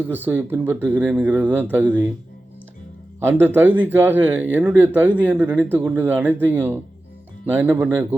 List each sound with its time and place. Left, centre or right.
0.0 s speech: centre
3.2 s speech: centre